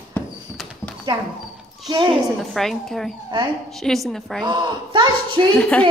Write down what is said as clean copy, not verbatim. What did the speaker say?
Down. Shoes in the frame, Kerry. Eh? Shoes in the frame. That's cheating!